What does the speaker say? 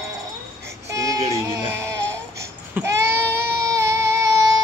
सुनगड़ी भी ना।